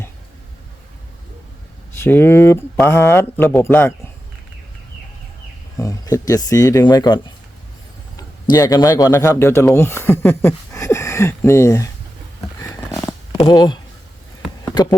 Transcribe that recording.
ชื่อปาดระบบราก เพชรเจ็ดสีดึงไว้ก่อน แยกกันไว้ก่อนนะครับ เดี๋ยวจะหลง นี่ โอ้โห กระปุก